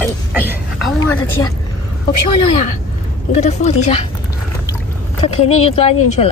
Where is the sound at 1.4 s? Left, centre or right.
Centre.